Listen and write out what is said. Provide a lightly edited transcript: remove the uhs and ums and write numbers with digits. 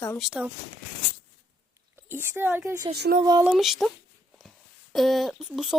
Kalmış, tamam. İşte arkadaşlar, şuna bağlamıştım. Bu.